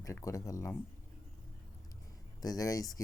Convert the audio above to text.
Complete করে ফেললাম। তো এই জায়গায়।